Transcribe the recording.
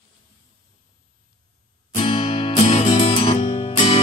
(no speech)